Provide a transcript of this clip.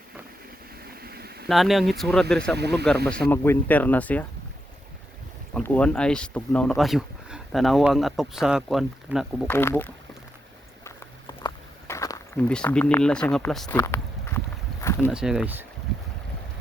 Naani ang hitsura diri sa among lugar basta mag-winter na siya. Magkuan ice, tugnaw na kayo. Tanawa ang atop sa kuan kana kubo-kubo. Imbis binil na siya nga plastic. Kana siya, guys.